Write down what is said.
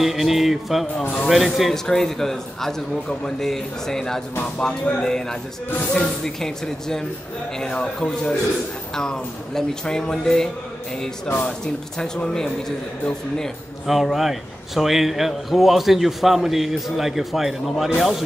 Any relatives? It's crazy because I just woke up one day saying I just want to box one day, and I just continuously came to the gym, and coach just let me train one day, and he started seeing the potential in me, and we just built from there. All right. So, who else in your family is like a fighter? Nobody else?